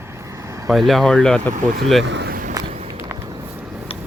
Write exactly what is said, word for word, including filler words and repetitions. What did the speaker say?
पहिल्या हॉल्टला आता पोचलो आहे.